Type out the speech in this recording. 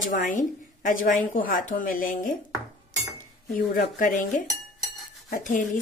अजवाइन को हाथों में लेंगे, यूं रब करेंगे हथेली।